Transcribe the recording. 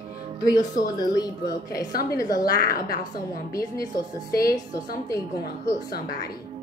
Three of Swords, the Libra, okay? Something is a lie about someone's business or success, so something going to hook somebody.